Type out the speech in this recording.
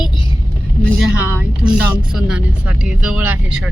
म्हणजे हा इथून डांगसोन जाण्यासाठी जवळ आहे. शॉर्ट.